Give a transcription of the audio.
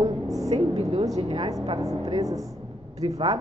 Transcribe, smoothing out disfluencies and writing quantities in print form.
100 bilhões de reais para as empresas privadas.